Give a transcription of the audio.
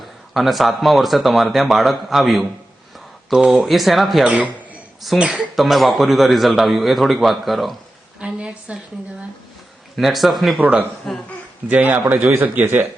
અને સાતમા વર્ષે તમારે ત્યાં બાળક આવ્યું, તો એ શેનાથી આવ્યું? શું તમે વાપર્યું તો રિઝલ્ટ આવ્યું, એ થોડીક વાત કરો. આ નેટ સર્ફની દવા. નેટસર્ફની પ્રોડક્ટ જે અહીંયા આપણે જોઈ શકીએ છીએ.